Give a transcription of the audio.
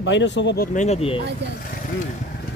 भाई ने सोफा बहुत महंगा दिया है। अच्छा।